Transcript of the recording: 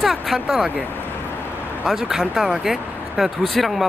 간단하게, 아주 간단하게 그냥 도시락만.